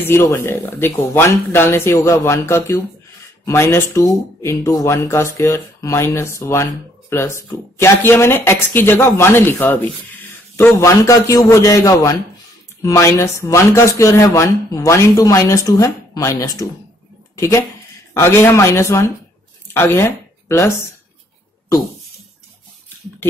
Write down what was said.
0 बन जाएगा। देखो 1 डालने से होगा 1 का cube minus 2 into 1 का square minus 1 plus 2। क्या किया मैंने, x की जगह 1 लिखा अभी, तो 1 का क्यूब हो जाएगा 1 माइनस 1 का स्क्वायर है 1, 1 इंटू माइनस 2 है माइनस 2, ठीक है। आगे है माइनस 1, आगे है प्लस 2।